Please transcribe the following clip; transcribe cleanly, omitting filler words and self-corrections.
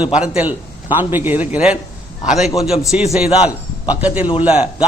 படத்தில் காண்பிக்க இருக்கிறேன். அதை கொஞ்சம் சீர் செய்தால் பக்கத்தில் உள்ள.